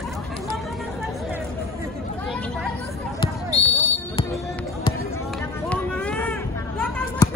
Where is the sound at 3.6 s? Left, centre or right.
Centre.